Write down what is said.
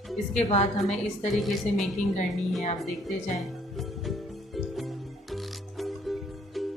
इसके बाद हमें इस तरीके से मेकिंग करनी है, आप देखते जाएं।